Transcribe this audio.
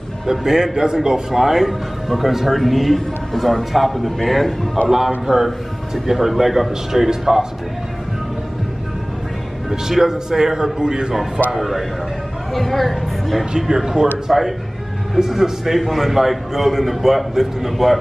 The band doesn't go flying because her knee is on top of the band, allowing her to get her leg up as straight as possible. If she doesn't say it, her booty is on fire right now. It hurts. And keep your core tight. This is a staple in like building the butt, lifting the butt.